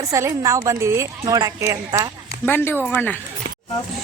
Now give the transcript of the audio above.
ಸಲ ನಾವು ಬಂದೀವಿ ನೋಡಕ್ಕೆ ಅಂತ. ಬನ್ರಿ ಹೋಗೋಣ.